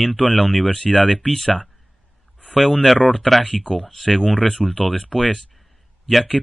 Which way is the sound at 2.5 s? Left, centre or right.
Centre.